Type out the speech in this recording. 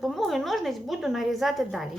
Допомогою ножниць буду нарізати далі.